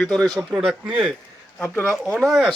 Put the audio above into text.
ভিতরে সব প্রোডাক্ট নিয়ে আপনারা অনায়াস।